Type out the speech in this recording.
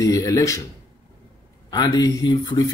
The election, and he refused.